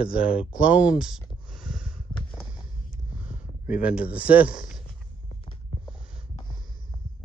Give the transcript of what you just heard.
Of the Clones, Revenge of the Sith.